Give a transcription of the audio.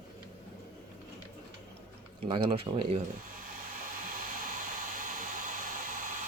লাগানোর সময় এইভাবে।